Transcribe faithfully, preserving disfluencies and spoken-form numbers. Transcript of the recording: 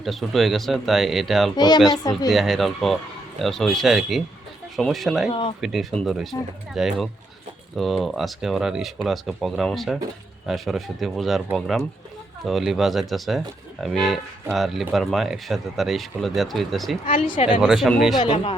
এটা ছোটো হয়ে গেছে, তাই এটা অল্প প্যাচ পুচ দিয়ে হাইর অল্প হয়েছে আর কি, সমস্যা নাই, ফিটিং সুন্দর হয়েছে। যাই হোক, তো আজকে ওরার স্কুলে আজকে প্রোগ্রাম আছে, সরস্বতী পূজার প্রোগ্রাম। তো লিবা যাইতেছে, আমি আর লিবার মা একসাথে তারা স্কুলে দেওয়া হইতেছি, ঘরের সামনে স্কুল।